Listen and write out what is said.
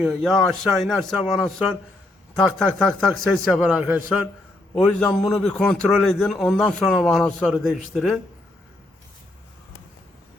Yağ aşağı inerse vanoslar tak tak tak tak ses yapar arkadaşlar. O yüzden bunu bir kontrol edin. Ondan sonra vanosları değiştirin.